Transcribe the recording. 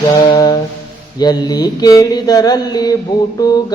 ಎಲ್ಲಿ ಕೇಳಿದರಲ್ಲಿ ಬೂಟು.